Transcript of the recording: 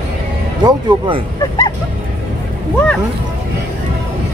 No, you playing. What? Hmm?